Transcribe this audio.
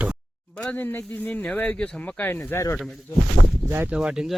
બળદને નાખી દીધી નીંદ. હવે આવી ગયો છે મકાઈ ને જાહેર વાટવા માંડ્યો. જો જાય તો વાટીને.